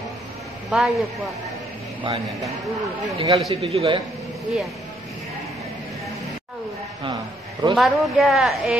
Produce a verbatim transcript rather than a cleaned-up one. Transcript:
Banyak, Pak. Banyak kan? Hmm, iya. Tinggal di situ juga ya? Iya. Ah, terus? Baru dia eh,